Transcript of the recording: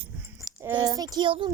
Destek iyi olur.